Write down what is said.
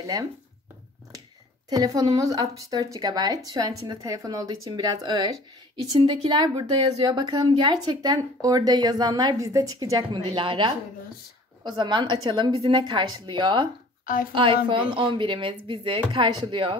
Telefonumuz 64 GB. Şu an içinde telefon olduğu için biraz ağır. İçindekiler burada yazıyor. Bakalım gerçekten orada yazanlar bizde çıkacak mı Dilara? Açıyoruz. O zaman açalım. Bizi ne karşılıyor? iPhone 11'imiz bizi karşılıyor.